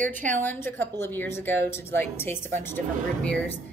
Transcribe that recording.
Challenge a couple of years ago to like taste a bunch of different root beers.